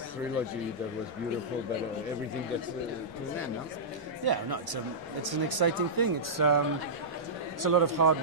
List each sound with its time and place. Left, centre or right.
4.2 s speech: right
7.6 s a man's voice: right